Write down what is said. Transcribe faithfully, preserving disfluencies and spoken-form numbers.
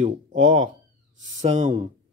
Ó, são.